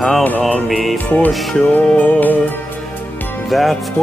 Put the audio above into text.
Count on me for sure. That's